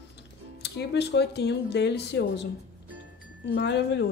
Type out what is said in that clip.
Que biscoitinho delicioso. Maravilhoso.